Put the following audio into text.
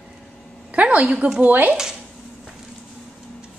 Colonel, you good boy?